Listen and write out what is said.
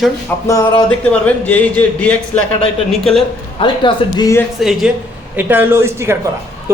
আপনারা দেখতে পারবেন যে এই যে ডিএক্স লেখাটা এটা নিকেলের, আরেকটা আছে ডিএক্স, এই যে এটা হলো স্টিকার করা। তো।